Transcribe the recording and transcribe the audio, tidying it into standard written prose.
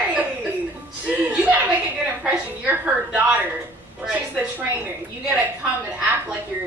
You gotta make a good impression. You're her daughter. Right. She's the trainer. You gotta come and act like you're.